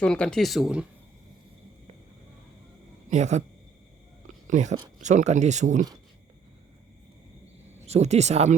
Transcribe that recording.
ชนกันที่0เนี่ยครับ นี่ครับชนกันที่0สูตรที่3